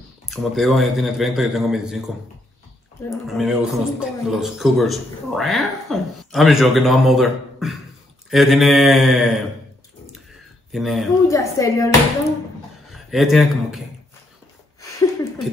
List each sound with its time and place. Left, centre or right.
0.3 s a man's voice: centre
3.1 s a man's voice: centre
10.7 s speech: centre
12.9 s speech: centre